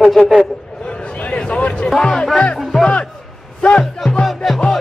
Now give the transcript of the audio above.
Să ceteze. Haideți cu toți să scăpăm de